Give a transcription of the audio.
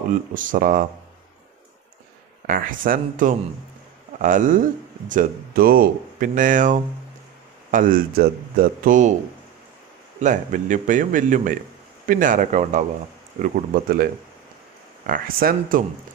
ഉൽ ഉസ്ര? അഹ്സൻതും, അൽ ജദ്ദു. പിന്നെയോ? അൽ ജദ്ദത്തു അല്ലേ? വല്യുപ്പയും വല്യുമ്മയും. പിന്നെ ആരൊക്കെ ഉണ്ടാവുക ഒരു കുടുംബത്തിൽ? അഹ്സൻതും.